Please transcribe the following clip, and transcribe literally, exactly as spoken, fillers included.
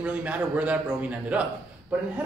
Really matter where that bromine ended up. But in